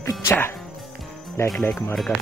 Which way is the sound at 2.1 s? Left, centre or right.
Left.